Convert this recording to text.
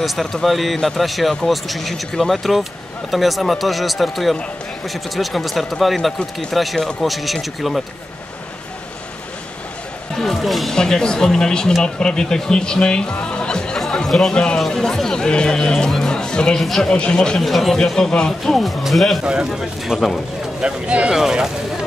Startowali na trasie około 160 km, natomiast amatorzy startują, właśnie przed chwileczką wystartowali na krótkiej trasie około 60 km. Tak jak wspominaliśmy na odprawie technicznej, droga bodajże 388, ta powiatowa w lewo. Można mówić.